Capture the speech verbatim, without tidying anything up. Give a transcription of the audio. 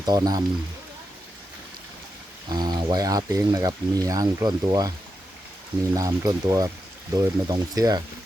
ต่อน้ำ อ่าไว้อาบเองนะครับ มีอ่างส่วนตัว มีน้ำส่วนตัวโดยไม่ต้องเสีย